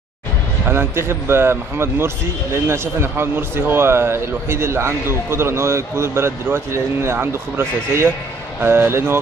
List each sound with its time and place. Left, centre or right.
0.7 s speech: right